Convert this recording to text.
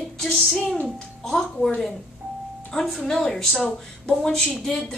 It just seemed awkward and unfamiliar. So, but when she did